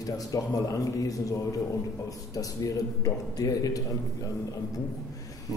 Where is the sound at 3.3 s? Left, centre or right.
Left.